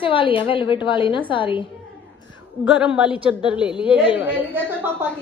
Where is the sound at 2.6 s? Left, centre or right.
Centre.